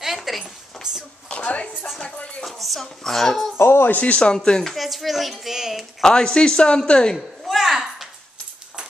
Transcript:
Entren. A ver si Santa Claus llegó. So cold. Oh, I see something. That's really big. I see something. What?